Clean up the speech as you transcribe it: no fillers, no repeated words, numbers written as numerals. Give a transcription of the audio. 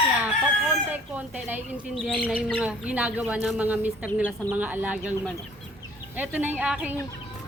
Na konti-konti naiintindihan na yung mga ginagawa ng mga mister nila sa mga alagang manok. Ito na yung aking